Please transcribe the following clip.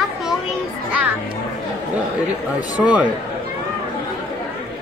Moving stuff. Yeah, I saw it.